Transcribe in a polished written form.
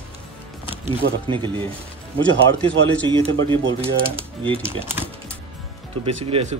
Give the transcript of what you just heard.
इनको रखने के लिए। मुझे हार्ड केस वाले चाहिए थे, बट ये बोल रही है ये ठीक है। तो बेसिकली ऐसे।